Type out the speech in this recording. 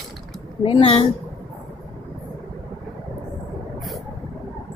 Lena.